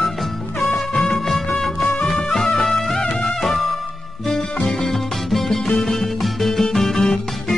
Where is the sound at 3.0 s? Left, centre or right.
Left.